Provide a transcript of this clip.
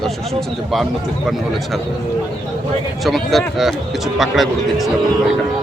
দর্শক শুনছেন যে 52-53 হলে ছাড়বে। চমৎকার কিছু পাকড়া গরু দেখছিলাম আমরা এখানে।